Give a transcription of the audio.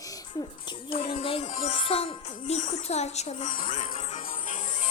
Zorundayım. Dur, son bir kutu açalım.